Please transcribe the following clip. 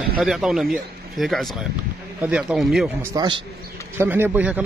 هذه عطاونا 100 فيها كاع صغير، هذه عطاونا 115. سامحني يا بوي هاك.